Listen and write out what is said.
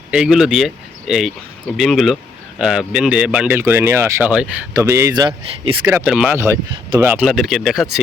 এইগুলো দিয়ে এই বিমগুলো বেঁধে বান্ডেল করে নিয়ে আসা হয়। তবে এই যা স্ক্র্যাপের মাল হয়, তবে আপনাদেরকে দেখাচ্ছি।